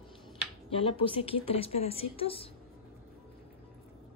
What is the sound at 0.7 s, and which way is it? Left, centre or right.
Speech, centre.